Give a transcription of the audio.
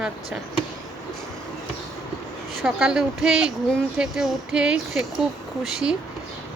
আচ্ছা, সকালে উঠেই, ঘুম থেকে উঠেই সে খুব খুশি।